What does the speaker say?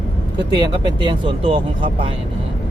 คือเตียงก็เป็นเตียงส่วนตัวของเขาไปนะฮะ